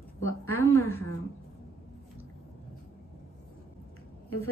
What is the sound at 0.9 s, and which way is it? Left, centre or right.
Speech, left.